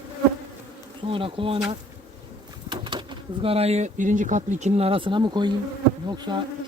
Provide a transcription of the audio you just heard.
Sonra kovana ızgarayı birinci katlı ikinin arasına mı koyayım yoksa